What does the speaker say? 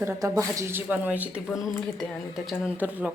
तर आता भाजी जी बनवायची ती बनवून घेते आणि त्याच्यानंतर ब्लॉग.